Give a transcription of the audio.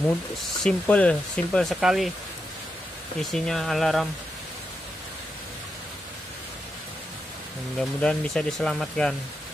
Simple, simple sekali isinya alarm. Mudah-mudahan bisa diselamatkan.